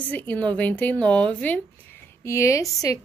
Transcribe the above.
R$15,99. E esse